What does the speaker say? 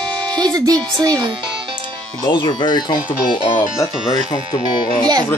He's a deep sleeper. Those are very comfortable. That's a very comfortable. Yes.